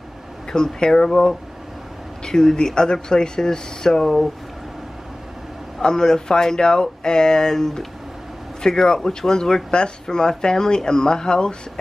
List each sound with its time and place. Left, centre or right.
0.5 s speech: left
5.8 s speech: left